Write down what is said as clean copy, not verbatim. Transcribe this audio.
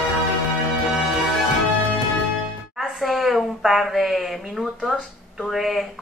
Hace un par de minutos tuve